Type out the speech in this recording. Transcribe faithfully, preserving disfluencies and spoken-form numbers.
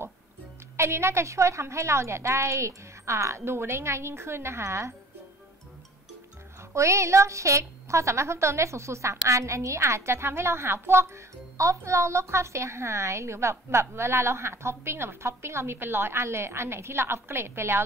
อันนี้น่าจะช่วยทำให้เราเนี่ยได้ ดูได้ง่ายยิ่งขึ้นนะคะ อุ้ยเลือกเช็คความสามารถเพิ่มเติมได้สูงสุดสามอัน อันนี้อาจจะทำให้เราหาพวก ออฟลองลดความเสียหายหรือแบบแบบเวลาเราหาท็อปปิ้งแบบท็อปปิ้งเรามีเป็นร้อยอันเลย อันไหนที่เราอัปเกรดไปแล้ว